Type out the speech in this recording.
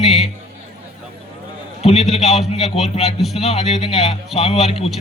పునీతులు కావాల్సిందిగా కోరి ప్రార్థిస్తున్నాం. అదేవిధంగా స్వామివారికి ఉచిత.